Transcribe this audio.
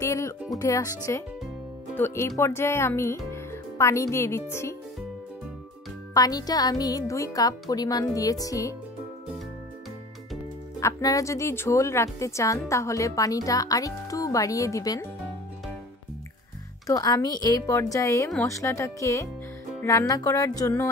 তেল উঠে আসছে। তো এই পর্যায়ে আমি পানি দিয়ে দিচ্ছি। পানিটা আমি 2 কাপ পরিমাণ দিয়েছি। আপনারা যদি ঝোল রাখতে চান তাহলে পানিটা আরেকটু বাড়িয়ে দিবেন। তো আমি এই পর্যায়ে মশলাটাকে রান্না করার জন্য